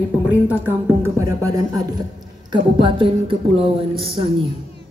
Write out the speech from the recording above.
Pemerintah kampung kepada Badan Adat Kabupaten Kepulauan Sangihe.